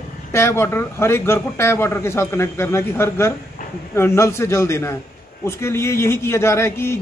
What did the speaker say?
Tap water, हर एक घर को टैप वाटर के साथ कनेक्ट करना है कि हर घर नल से जल देना है। उसके लिए यही किया जा रहा है कि।